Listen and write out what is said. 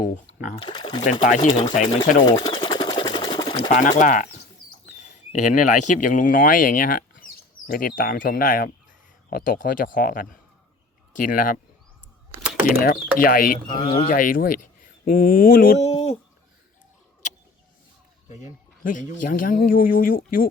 นะมันเป็นปลาที่สงสัยเหมือนชะโด เป็นปลานักล่า เห็นในหลายคลิปอย่างลุงน้อยอย่างเงี้ยฮะ ไปติดตามชมได้ครับ เขาตกเขาจะเคาะกัน กินแล้วครับ กินแล้ว ใหญ่โอ้โหใหญ่ด้วยโอ้โหหลุด ใจเย็น เฮ้ยยังอยู่อยู่อยู่อยู่